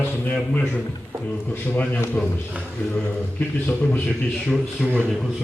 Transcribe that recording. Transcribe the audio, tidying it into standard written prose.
Не обмежуємо курсування автобусів. Кількість автобусів, які сьогодні курсують.